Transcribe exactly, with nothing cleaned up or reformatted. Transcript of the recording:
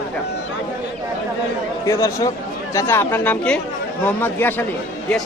প্রিয় দর্শক, চাচা আপনার নাম কি? মোহাম্মদ গিয়াস আলী। গিয়াস।